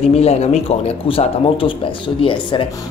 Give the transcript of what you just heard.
Di Milena Miconi, accusata molto spesso di essere